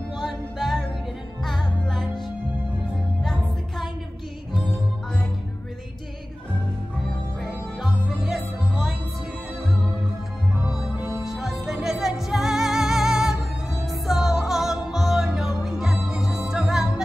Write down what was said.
One buried in an avalanche. That's the kind of gig I can really dig. Marriage often disappoints you. Not each husband is a gem. So all more knowing death is just around the